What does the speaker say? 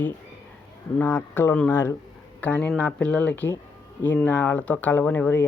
నా అక్కలు ఉన్నారు, కానీ నా పిల్లలకి ఈ వాళ్ళతో కలవనివ్వరు.